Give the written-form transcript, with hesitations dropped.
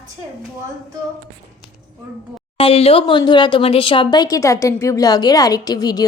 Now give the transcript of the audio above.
আছে বল তো ওর। হ্যালো বন্ধুরা, তোমাদের সবাইকে তাতান পিউ ব্লগের আরেকটি ভিডিও।